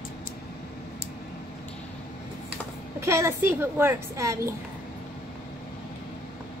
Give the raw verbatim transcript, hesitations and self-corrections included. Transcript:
Okay, let's see if it works, Abby.